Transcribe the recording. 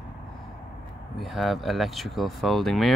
We have electrical folding mirrors.